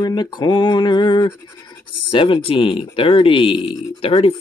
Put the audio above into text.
In the corner. 17, 30, 35.